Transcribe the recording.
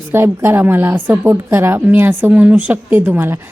Subscribe करा, मला support करा, मी असं म्हणू शकते तुम्हाला.